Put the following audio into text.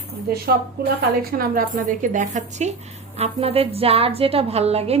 আমাদের সবগুলো কালেকশন আমরা আপনাদেরকে দেখাচ্ছি, আপনাদের যার যেটা ভাল লাগে।